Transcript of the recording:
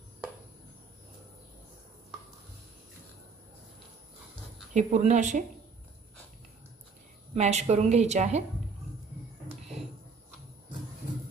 हे पूर्ण असे मॅश करून घ्यायचे आहे.